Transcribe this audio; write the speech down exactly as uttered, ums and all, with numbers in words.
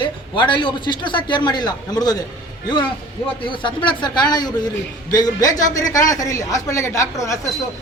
ವಾರ್ಡಲ್ಲಿ ಒಬ್ಬ ಸಿಸ್ಟರ್ ಸಹ ಕೇರ್ ಮಾಡಿಲ್ಲ ನಮ್ಮ ಹುಡುಗದೆ. ಇವನು ಇವತ್ತು ಇವ್ರು ಸತ್ತು ಬೀಳಕ್ಕೆ ಸರ್ ಕಾರಣ ಇವರು ಇವ್ರು ಇವ್ರು ಬೇಜವಾಬ್ದಾರಿ ಕಾರಣ ಸರ್. ಇಲ್ಲಿ ಹಾಸ್ಪಿಟ್ಲಿಗೆ ಡಾಕ್ಟ್ರು, ನರ್ಸಸ್ಸು.